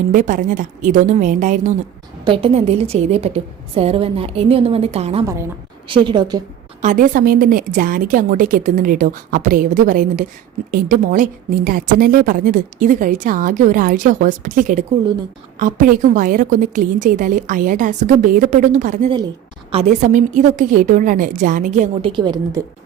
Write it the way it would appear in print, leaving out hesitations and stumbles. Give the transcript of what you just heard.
മുൻപേ പറഞ്ഞതാ ഇതൊന്നും വേണ്ടായിരുന്നു. പെട്ടെന്ന് എന്തെങ്കിലും ചെയ്തേ പറ്റൂ. സാറ് വന്നാൽ എന്നെ ഒന്ന് വന്ന് കാണാൻ പറയണം. ശരി ഡോക്ടർ. അതേസമയം തന്നെ ജാനകി അങ്ങോട്ടേക്ക് എത്തുന്നുണ്ട് കേട്ടോ. അപ്പൊ രേവതി പറയുന്നുണ്ട്, എന്റെ മോളെ, നിന്റെ അച്ഛനല്ലേ പറഞ്ഞത് ഇത് കഴിച്ച ആകെ ഒരാഴ്ച ഹോസ്പിറ്റലിൽ കിടക്കുള്ളൂന്ന്. അപ്പോഴേക്കും വയറൊക്കെ ഒന്ന് ക്ലീൻ ചെയ്താലേ അയാളുടെ അസുഖം ഭേദപ്പെടുമെന്ന് പറഞ്ഞതല്ലേ. അതേസമയം ഇതൊക്കെ കേട്ടുകൊണ്ടാണ് ജാനകി അങ്ങോട്ടേക്ക് വരുന്നത്.